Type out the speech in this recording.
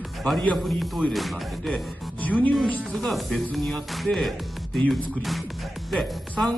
バリアフリートイレになってて、授乳室が別にあってっていう作りで、産